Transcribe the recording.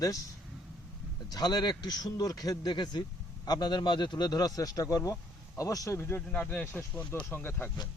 ঝালের একটি সুন্দর ক্ষেত দেখেছি, আপনাদের মাঝে তুলে ধরার চেষ্টা করব। অবশ্যই ভিডিওটি না টেনে শেষ পর্যন্ত সঙ্গে থাকবেন।